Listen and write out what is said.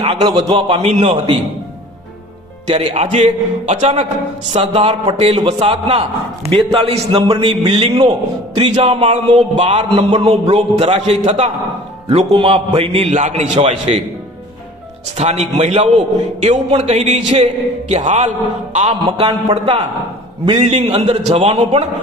આગળ વધવા પામી ન હતી. ત્યારે આજે અચાનક સરદાર પટેલ વસાહતના 42 નંબરની બિલ્ડિંગનો ત્રીજા માળનો 12 નંબરનો બ્લોક ધરાશયી થતા લોકોમાં ભયની લાગણી છવાઈ છે. સ્થાનિક મહિલાઓ એવું પણ કહી રહી છે કે હાલ આ મકાન પડતા બિલ્ડિંગ અંદર જવાનો પણ